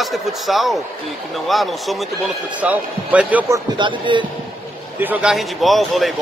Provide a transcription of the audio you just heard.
De futsal, que não sou muito bom no futsal, vai ter a oportunidade de jogar handball, voleibol.